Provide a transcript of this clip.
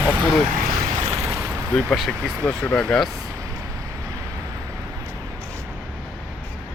অপরূপ দুই পাশে কৃষ্ণচূড়া গাছ।